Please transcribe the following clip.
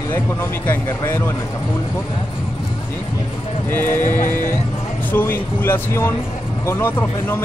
Económica en Guerrero, en Acapulco, ¿sí? Su vinculación con otro fenómeno.